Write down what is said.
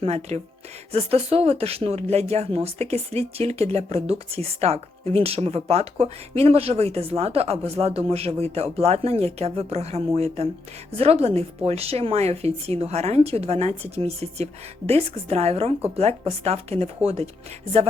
Метрів. Застосовувати шнур для діагностики слід тільки для продукції STAG. В іншому випадку він може вийти з ладу або з ладу може вийти обладнання, яке ви програмуєте. Зроблений в Польщі, має офіційну гарантію 12 місяців. Диск з драйвером в комплект поставки не входить.